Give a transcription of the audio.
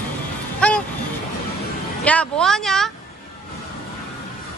흥! 야, 뭐하냐?